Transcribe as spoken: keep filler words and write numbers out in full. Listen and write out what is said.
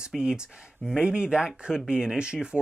Speeds, maybe that could be an issue for